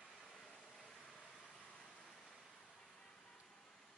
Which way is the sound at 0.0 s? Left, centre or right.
Centre.